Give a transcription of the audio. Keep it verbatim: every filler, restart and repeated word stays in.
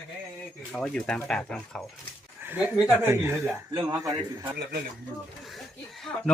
เขาก็อยู่ตามป่าตามเขา ไม่ต้องเรื่องนี้เลยเรื่องของการได้ถึงเรื่องเรื่อง